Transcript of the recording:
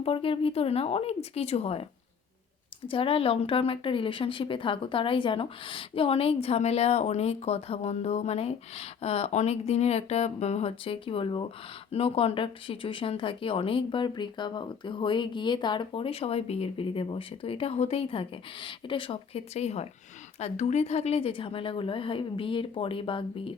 সম্পর্কের ভিতরে না অনেক কিছু হয়। যারা লং টার্ম একটা রিলেশনশিপে থাকো তারাই জানো যে অনেক ঝামেলা, অনেক কথা বন্ধ, মানে অনেক দিনের একটা হচ্ছে কি বলবো, no contact situation থাকে, অনেকবার ব্রেকআপ হয়ে গিয়ে তারপরে সবাই বিয়ের পিঁড়িতে বসে। তো এটা হতেই থাকে, এটা সব ক্ষেত্রেই হয়। আর দূরে থাকলে যে ঝামেলাগুলো হয়, বিয়ের পরে বা বিয়ে।